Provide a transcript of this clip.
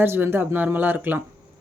வந்து அப்நார்மலாக இருக்கலாம்.